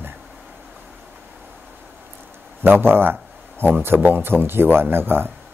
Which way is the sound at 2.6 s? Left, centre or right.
Right.